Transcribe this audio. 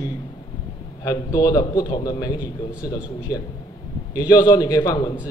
很多的不同的媒体格式的出现，也就是说，你可以放文字。